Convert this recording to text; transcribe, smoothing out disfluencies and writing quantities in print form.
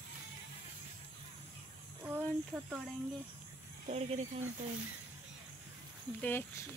कौन सा तोड़ेंगे? तोड़ के दिखाना, तोड़। देखिए।